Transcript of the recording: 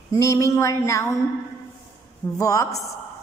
Naming word noun walks.